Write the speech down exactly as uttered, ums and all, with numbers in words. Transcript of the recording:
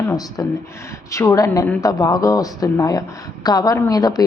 వస్తుంది. చూడండి ఎంత బాగా వస్తున్నాయో. కవర్ మీద.